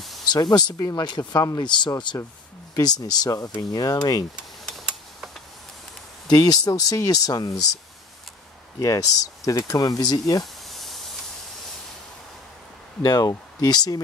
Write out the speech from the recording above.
So it must have been like a family sort of business sort of thing, you know what I mean? Do you still see your sons? Yes. Do they come and visit you? No. Do you see them?